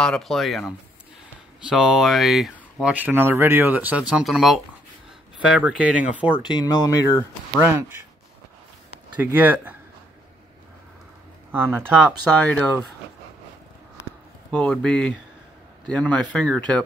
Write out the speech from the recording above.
Of play in them. So I watched another video that said something about fabricating a 14 millimeter wrench to get on the top side of what would be the end of my fingertip.